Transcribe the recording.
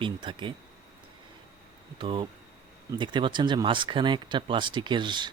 Pin থাকে। তো দেখতে পাচ্ছেন যে মাঝখানে একটা প্লাস্টিকের